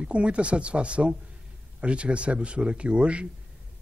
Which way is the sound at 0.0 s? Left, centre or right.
Right.